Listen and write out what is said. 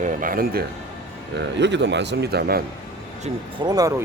많은데 여기도 많습니다만 지금 코로나로.